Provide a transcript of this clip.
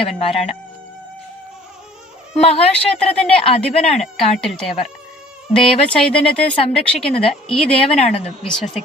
ദേവന്മാരാണ്. മഹാക്ഷേത്രത്തിന്റെ അധിപനാണ് കാട്ടിൽ തേവർ. ദേവചൈതന്യത്തെ സംരക്ഷിക്കുന്നത് ഈ ദേവനാണെന്നും വിശ്വസിക്കുന്നു.